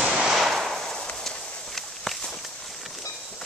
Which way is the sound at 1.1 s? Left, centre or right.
Centre.